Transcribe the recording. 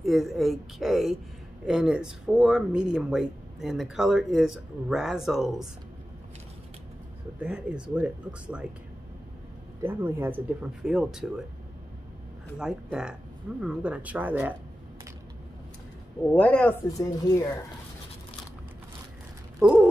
Is a K, and it's for medium weight, and the color is Razzles. So that is what it looks like. Definitely has a different feel to it. I like that. I'm gonna try that. What else is in here? Ooh.